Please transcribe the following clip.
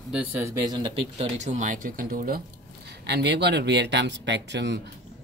This is based on the PIC32 microcontroller, and we've got a real-time spectrum